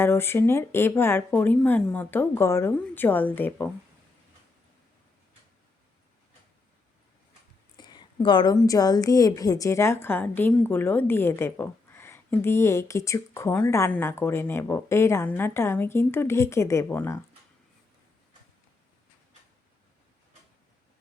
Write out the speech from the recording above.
রসুনের। এবার পরিমাণ মতো গরম জল দেব। গরম জল দিয়ে ভেজে রাখা ডিমগুলো দিয়ে দেব। দিয়ে কিছুক্ষণ রান্না করে নেব। এই রান্নাটা আমি কিন্তু ঢেকে দেব না।